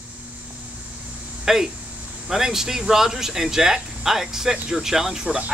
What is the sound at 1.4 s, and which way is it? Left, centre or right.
Speech, centre.